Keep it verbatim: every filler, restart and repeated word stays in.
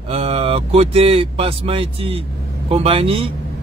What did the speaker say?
Euh, côté Passemainty Combani.